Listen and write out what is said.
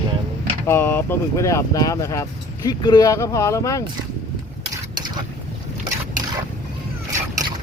อ๋อปลาหมึกไม่ได้อาบน้ำนะครับขี้เกลือก็พอแล้วมั้ง